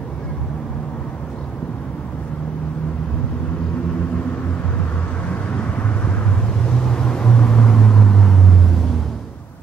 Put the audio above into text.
(no speech)